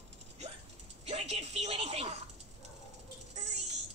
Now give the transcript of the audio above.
I can't feel anything.